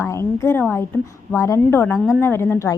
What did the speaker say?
ഭയങ്കരമായിട്ടും വരണ്ടുണങ്ങുന്നവരൊന്നും ഡ്രൈ.